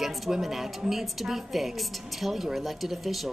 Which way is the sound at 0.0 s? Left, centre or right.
Centre.